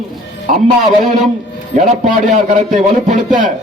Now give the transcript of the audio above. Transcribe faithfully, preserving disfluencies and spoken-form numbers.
அம்மா வழியிலும் எடப்பாடியார் கரத்தை வலுப்படுத்த.